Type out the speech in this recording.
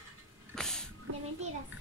De mentiras.